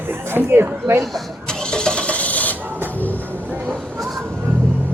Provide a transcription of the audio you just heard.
அங்கே.